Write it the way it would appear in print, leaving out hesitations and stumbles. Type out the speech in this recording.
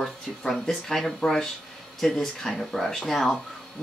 From this kind of brush to this kind of brush. Now,